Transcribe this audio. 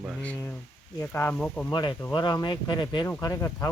અને એક આ મોકો મળે તો વરસમાં એક ફેરે ભેરું ખરેખર થવું.